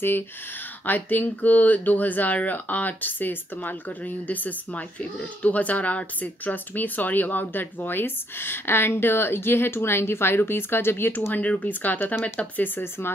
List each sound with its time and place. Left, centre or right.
0.8 s speech: left